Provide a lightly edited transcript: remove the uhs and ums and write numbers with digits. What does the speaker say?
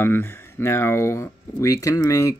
Now we can make